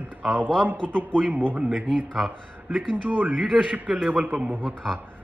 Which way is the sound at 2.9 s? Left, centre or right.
Right.